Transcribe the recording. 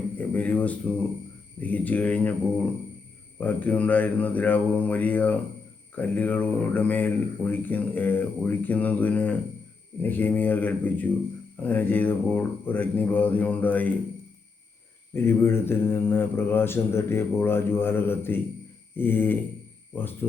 ബലിവസ്തു ദഹിച്ചു കഴിഞ്ഞപ്പോൾ ബാക്കിയുണ്ടായിരുന്ന ദ്രാവകം വലിയ കല്ലുകളുടെ മേൽ ഒഴിക്കുന്നതിന് നെഹെമ്യാ കൽപ്പിച്ചു. അങ്ങനെ ചെയ്തപ്പോൾ ഒരു അഗ്നിബാധയുണ്ടായി. ബലിപീഠത്തിൽ നിന്ന് പ്രകാശം തട്ടിയപ്പോൾ ആ ജ്വാല കത്തി. ഈ വസ്തു.